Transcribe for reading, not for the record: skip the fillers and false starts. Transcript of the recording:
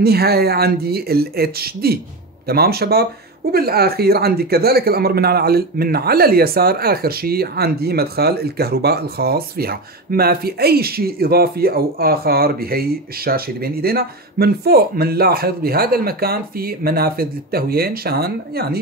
النهاية عندي ال HD. تمام شباب. وبالأخير عندي كذلك الأمر من على اليسار، آخر شيء عندي مدخل الكهرباء الخاص فيها. ما في اي شيء إضافي أو آخر بهي الشاشة اللي بين ايدينا. من فوق منلاحظ بهذا المكان في منافذ للتهويه مشان يعني.